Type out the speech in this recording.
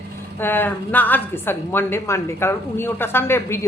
না আজকে, sorry Monday, কারণ উনি ওটা সানডে ভিডিও।